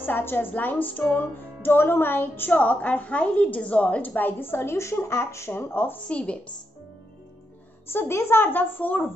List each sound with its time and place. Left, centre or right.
0.0 s speech: left
5.6 s a woman's voice: left
6.0 s a woman's voice: left
7.9 s a woman's voice: left